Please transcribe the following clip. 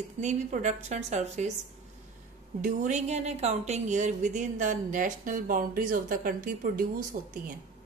जितनी भी products and services during an accounting year within the national boundaries of the country produce होती हैं।